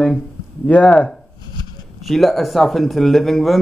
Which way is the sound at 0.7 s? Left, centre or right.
Left.